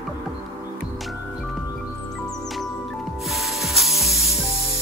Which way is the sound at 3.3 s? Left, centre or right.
Centre.